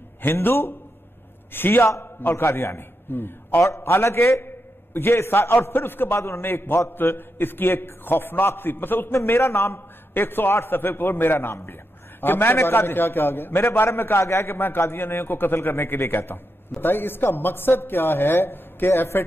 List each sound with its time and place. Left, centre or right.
0.2 s a man's voice: left